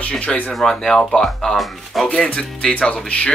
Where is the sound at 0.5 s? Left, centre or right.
Centre.